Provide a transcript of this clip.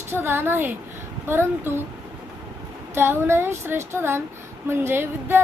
दान आहे, परंतु त्याहूनही श्रेष्ठ दान म्हणजे विद्या.